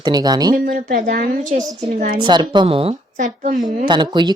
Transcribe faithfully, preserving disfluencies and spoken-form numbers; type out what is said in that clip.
గాని మిమ్మల్ని ప్రదానం చేసి గాని సర్పము సర్పము తన కుయ్యి.